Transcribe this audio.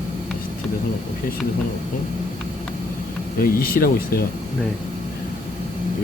ST도 상관없고 PLC도 상관없고 여기 EC라고 있어요. 네.